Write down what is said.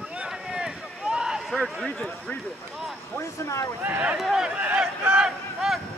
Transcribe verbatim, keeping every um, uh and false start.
Serge, read this, read this. What is the matter with you?